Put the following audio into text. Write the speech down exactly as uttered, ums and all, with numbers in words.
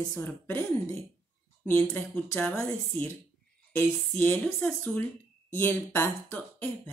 Sorprende mientras escuchaba decir: el cielo es azul y el pasto es verde.